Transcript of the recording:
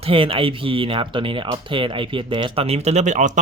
Obtain IP นะครับ ตัวนี้เนี่ย Obtain IP address ตอนนี้มันจะเลือกเป็น auto.